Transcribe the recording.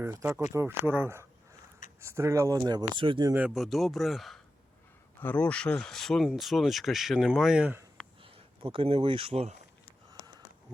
Так ото вчора стріляло небо. Сьогодні небо добре, хороше, сонечка ще немає, поки не вийшло.